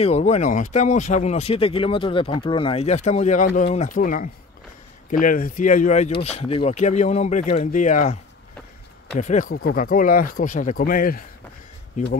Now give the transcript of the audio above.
Amigos, bueno, estamos a unos 7 kilómetros de Pamplona y ya estamos llegando a una zona que les decía yo a ellos, digo, aquí había un hombre que vendía refrescos, Coca-Cola, cosas de comer. Digo, como